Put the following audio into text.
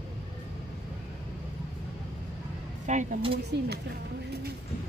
ចៃតែមួយស៊ីមួយច្រក។